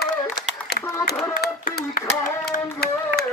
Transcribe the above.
दूध रोटी खाएंगे।